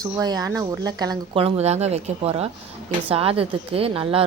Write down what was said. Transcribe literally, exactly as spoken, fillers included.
சுவையான உருளைக்கிழங்கு குழம்பு தாங்க வைக்க போகிறோம். இது சாதத்துக்கு நல்லா.